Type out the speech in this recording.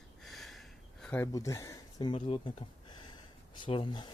Хай буде цим мерзотникам соромно.